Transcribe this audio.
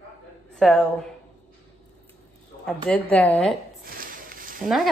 So I did that. And I